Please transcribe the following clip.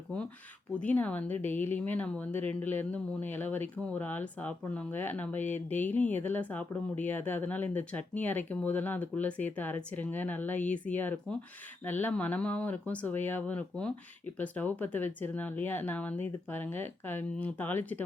இருக்கும். புதினா வந்து டெய்லியுமே நம்ம வந்து 2லேருந்து 3 இலை வரைக்கும் ஒரு ஆள் சாப்பிட்ணுங்க. நம்ம டெய்லியும் எதில் சாப்பிட முடியாது. அதனால் இந்த சட்னி அரைக்கும் போதெல்லாம் அதுக்குள்ளே சேர்த்து அரைச்சிருங்க. நல்லா ஈஸியாக இருக்கும், நல்லா மணமாகவும் இருக்கும், சுவையாகவும் இருக்கும். இப்போ ஸ்டவ் பற்ற வச்சுருந்தோம் இல்லையா, நான் வந்து இது பாருங்கள் தாளிச்சிட்ட.